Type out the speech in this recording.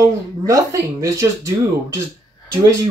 Nothing. It's just do. Just do as you